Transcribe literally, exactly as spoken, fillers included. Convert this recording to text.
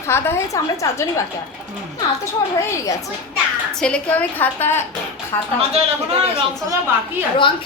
খাওয়া দাওয়া হয়েছে, আমরা চারজনই বাকি আর। না তো সবার হয়েই গেছে। ছেলেকে আমি খাতা খাতা আমাদের এখনো রং খেলা বাকি আছে। রং।